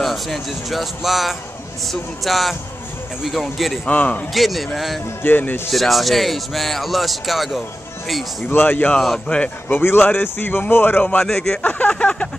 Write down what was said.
Know what I'm saying? Just dress fly, suit and tie, and we gonna get it. We getting it, man. We getting this shit out here. Changed, man. I love Chicago. Peace. We love y'all, but we love this even more though, my nigga.